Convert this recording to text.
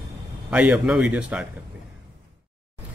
आइए अपना video start करते हैं।